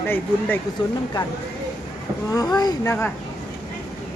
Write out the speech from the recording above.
ได้บุญได้กุศลนำกัน โอ้ยนะคะ